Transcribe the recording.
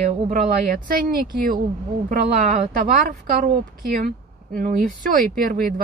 Убрала я ценники, убрала товар в коробке. Ну и все, и первые два.